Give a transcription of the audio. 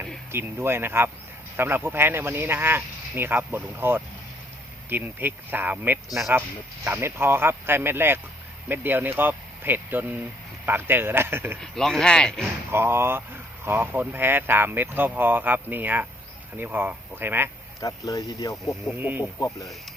กินด้วยนะครับสำหรับผู้แพ้ในวันนี้นะฮะนี่ครับบทลงโทษ กินพริก 3 เม็ดนะครับ3เม็ดพอครับแค่เม็ดแรกเม็ดเดียวนี่ก็เผ็ดจนปากเจอแล้ว ร้องไห้ ขอคนแพ้3เม็ดก็พอครับนี่ฮะอันนี้พอโอเคไหม กัดเลยทีเดียวควบควบควบควบควบเลย